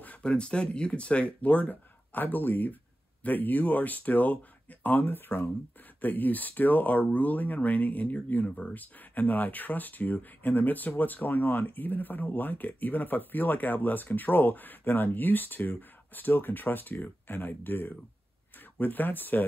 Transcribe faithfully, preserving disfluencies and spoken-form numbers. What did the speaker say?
But instead, you could say, Lord, I believe that you are still on the throne, that you still are ruling and reigning in your universe, and that I trust you in the midst of what's going on, even if I don't like it, even if I feel like I have less control than I'm used to, I still can trust you, and I do. With that said,